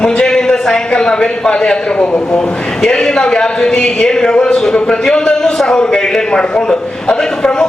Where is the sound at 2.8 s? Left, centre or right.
Centre.